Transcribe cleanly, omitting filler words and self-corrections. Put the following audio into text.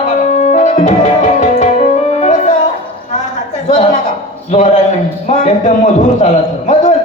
कसं? हा हा, चल. जोरात नका. जोरात नाही. मग? एकदम मधुर चालायचं. मधून.